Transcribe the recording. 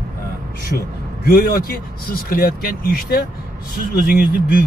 Ha, shu go'yoki siz qilayotgan ishda siz o'zingizni.